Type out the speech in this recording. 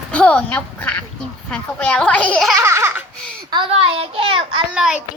โอ้งับขากินผักเข้าไปอร่อย อร่อยอะแก้วอร่อยจ